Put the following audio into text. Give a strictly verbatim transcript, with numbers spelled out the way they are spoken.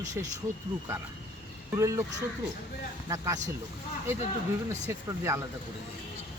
মানুষের শত্রু কারা, দূরের লোক শত্রু না কাছের লোক, এটা একটু বিভিন্ন সেক্টর দিয়ে আলাদা করে দিয়েছে।